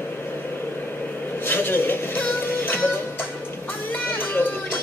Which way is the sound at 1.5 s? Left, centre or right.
Left.